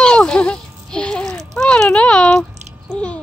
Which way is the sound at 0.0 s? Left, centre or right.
Centre.